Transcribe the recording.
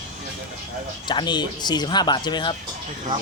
จานนี้45 บาทใช่ไหมครับ ครับ